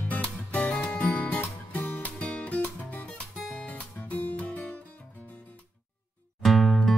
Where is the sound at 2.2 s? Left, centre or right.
Left.